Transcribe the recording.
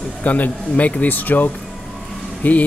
Gonna make this joke. He